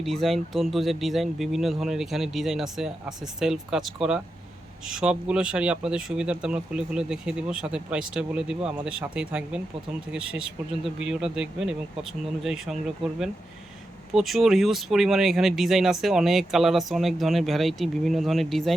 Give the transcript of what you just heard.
Design, তন্তুজের design, বিভিন্ন ধরনের এখানে ডিজাইন আছে, আছে সেলফ কাজ করা। সবগুলো শাড়ি আপনাদের সুবিধার্থে আমরা খুলে খুলে দেখিয়ে দিব, সাথে প্রাইসটা বলে দিব। আমাদের সাথেই থাকবেন, প্রথম থেকে শেষ পর্যন্ত ভিডিওটা দেখবেন এবং পছন্দ অনুযায়ী সংগ্রহ করবেন। প্রচুর হিউজ পরিমাণে এখানে ডিজাইন আছে, অনেক কালার আছে, অনেক ধরনের ভ্যারাইটি, বিভিন্ন ধরনের ডিজাইন।